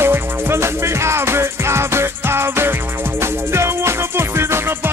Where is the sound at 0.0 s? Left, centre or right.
Right.